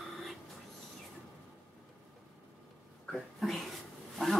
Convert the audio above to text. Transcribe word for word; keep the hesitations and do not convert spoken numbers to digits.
Please. Okay. Okay. Wow.